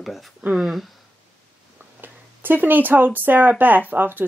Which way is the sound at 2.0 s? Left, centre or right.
Right.